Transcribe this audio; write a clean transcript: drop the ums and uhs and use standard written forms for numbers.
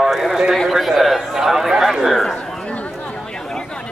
Interstate Princess, Sally Kratzer.